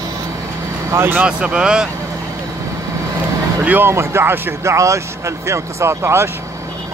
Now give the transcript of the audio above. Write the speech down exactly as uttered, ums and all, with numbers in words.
بالمناسبة اليوم أحد عشر أحد عشر ألفين وتسعة عشر.